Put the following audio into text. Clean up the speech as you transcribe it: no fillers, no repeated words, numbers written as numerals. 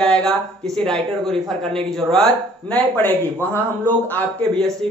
आएगा, किसी राइटर को रिफर करने की जरूरत नहीं पड़ेगी। वहां हम लोग आपके बीएससी।